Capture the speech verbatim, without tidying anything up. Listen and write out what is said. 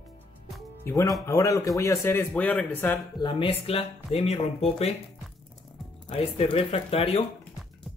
Y bueno, ahora lo que voy a hacer es voy a regresar la mezcla de mi rompope a este refractario.